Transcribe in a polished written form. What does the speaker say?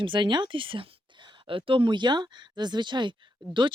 Зайнятися. Тому я зазвичай до